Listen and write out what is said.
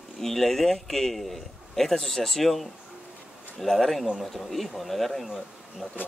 Y la idea es que esta asociación la agarren con nuestros hijos, la agarren nuestros.